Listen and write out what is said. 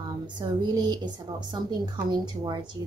So really it's about something coming towards you.